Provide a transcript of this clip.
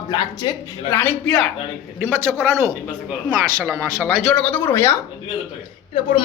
Black check, running pair, Running pair। ডিম বাচ্চা করানো। ডিম বাচ্চা করানো। মাশাল্লাহ মাশাল্লাহ। এই জোড়া কত পড়বে ভাইয়া? 2000 টাকা। এটা পড়বে।